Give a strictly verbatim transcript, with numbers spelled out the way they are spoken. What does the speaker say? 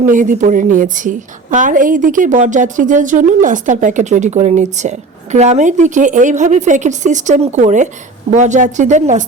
মেহেদি পরে নিয়েছি। আর এই দিকে বরযাত্রীদের জন্য নাস্তার প্যাকেট রেডি করে নিচ্ছে। গ্রামের দিকে এইভাবে প্যাকেট সিস্টেম করে বরযাত্রীদের নাস্তা।